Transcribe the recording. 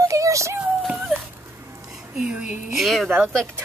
Look at your shoes! Ew, that looks like.